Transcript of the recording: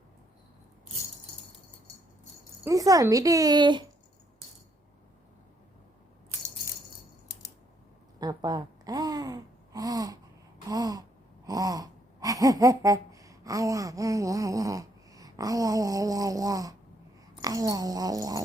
นิสัยไม่ดี อ่ะปากอ่า อ่าอ่าอ่า อายายายายายายายายายายายายาย